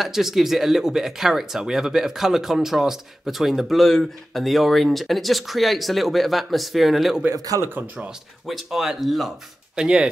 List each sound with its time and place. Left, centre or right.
0.0 s speech: centre
7.3 s speech: right
7.7 s speech: right
8.5 s speech: centre
9.8 s speech: centre